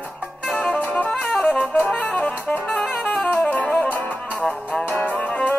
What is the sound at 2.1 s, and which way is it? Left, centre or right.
Music, left.